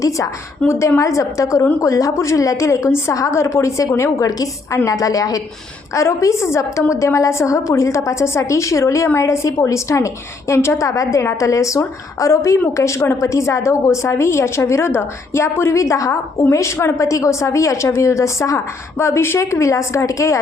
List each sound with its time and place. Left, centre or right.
0.7 s a woman's voice: left